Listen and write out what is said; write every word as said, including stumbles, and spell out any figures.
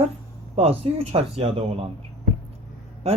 Bazısı üç harf ziyade olandır.